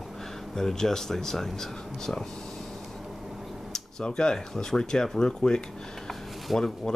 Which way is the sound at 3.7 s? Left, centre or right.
Centre.